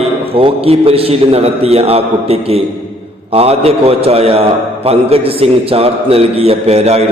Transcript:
Hockey പരിശീലനം നടത്തിയ ആ കുട്ടിക്ക് ആദ്യ കോച്ചായ പങ്കജ് സിംഗ് ചാർത്തി നൽകിയ പേരായിരുന്നു.